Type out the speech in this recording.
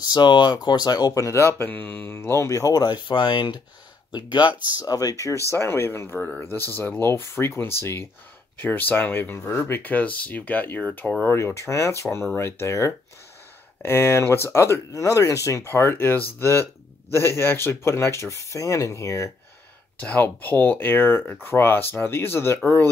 So, of course, I open it up, and lo and behold, I find the guts of a pure sine wave inverter. This is a low frequency pure sine wave inverter because you've got your toroidal transformer right there. And what's another interesting part is that they actually put an extra fan in here to help pull air across. Now, these are the